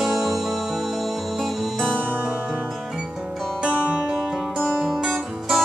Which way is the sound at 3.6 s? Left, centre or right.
Right.